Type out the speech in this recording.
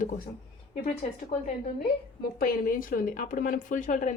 కోసం. ఇప్పుడు చెస్ట్ కొలత ఎంత ఉంది? 38 ఇంచులు ఉంది. అప్పుడు మనం ఫుల్ షోల్డర్.